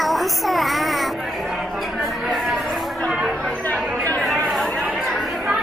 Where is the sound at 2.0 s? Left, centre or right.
Centre.